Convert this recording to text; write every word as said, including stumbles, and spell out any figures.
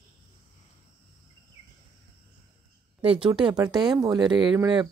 നെച്ചൂട്ടി എപ്പോഴത്തേയും പോലെ ഒരു ഏഴുമണി.